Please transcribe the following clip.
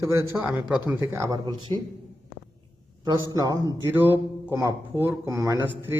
পেরেছ? আমি প্রথম থেকে আবার বলছি। প্রশ্ন 0, 4, -3।